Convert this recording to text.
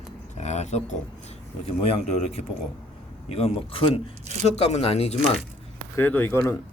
잘 썼고 이렇게 모양도 이렇게 보고, 이건 뭐 큰 수석감은 아니지만 그래도 이거는.